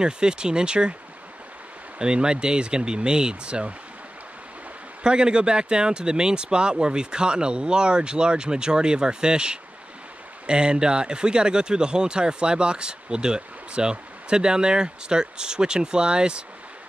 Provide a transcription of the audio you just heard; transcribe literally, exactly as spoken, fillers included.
Or fifteen incher, I mean, my day is gonna be made, so. Probably gonna go back down to the main spot where we've caught a large, large majority of our fish. And uh, if we gotta go through the whole entire fly box, we'll do it. So let's head down there, start switching flies.